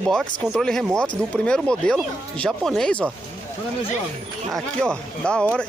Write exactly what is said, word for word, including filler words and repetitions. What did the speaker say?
Box, controle remoto do primeiro modelo japonês, ó. Aqui, ó, da hora.